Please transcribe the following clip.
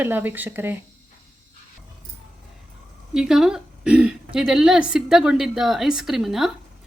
ಎಲ್ಲ ವೀಕ್ಷಕರೇ, ಈಗ ಇದೆಲ್ಲ ಸಿದ್ಧಗೊಂಡಿದ್ದ ಐಸ್ ಕ್ರೀಮನ್ನು.